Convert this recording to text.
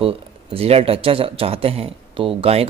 Result अच्छा चाहते हैं तो गाय।